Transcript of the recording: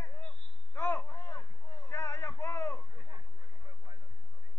走，下要过。